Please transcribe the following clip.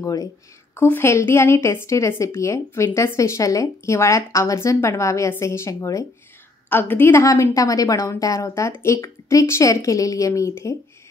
शेंगोळे खूप हेल्दी आणि tasty recipe आहे. विंटर स्पेशल आहे. हिवाळ्यात आवर्जून बनवावे असे हे शेंगोळे अगदी 10 मिनिटांमध्ये बनवून तयार होतात. एक ट्रिक शेअर केलेली आहे मी इथे.